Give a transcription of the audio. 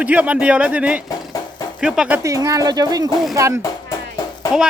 เชื่อมอันเดียวแล้วทีนี้ คือปกติงานเราจะวิ่งคู่กัน ใช่ เพราะว่า